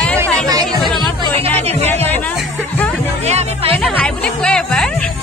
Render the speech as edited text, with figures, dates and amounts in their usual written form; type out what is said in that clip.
আমাৰ কইনা, ধুনীয়া কইনা। কইনা হাই বুলি কয় এবাৰ।